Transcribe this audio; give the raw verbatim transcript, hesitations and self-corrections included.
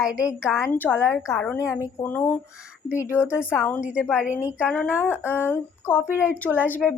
বাইরে গান চলার কারণে আমি কোনো ভিডিওতে সাউন্ড দিতে পারিনি, কেননা কপিরাইট চলে আসবে।